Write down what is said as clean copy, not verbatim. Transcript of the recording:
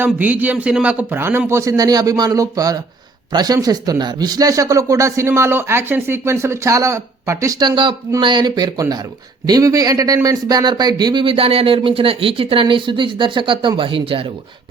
BGM సినిమాకు ప్రాణం పోసిందని అభిమానులు ప్రశంసిస్తున్నారు. విశ్లేషకులు కూడా సినిమాలో యాక్షన్ సీక్వెన్సులు చాలా పటిష్టంగా ఉన్నాయని పేర్కొన్నారు. డివివి ఎంటర్టైన్మెంట్స్ బ్యానర్ పై డివివి దానయ్య నిర్మించిన ఈ చిత్రాన్ని సుధీష్ దర్శకత్వం వహించారు.